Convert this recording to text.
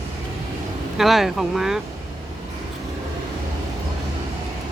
อร่อยของม้า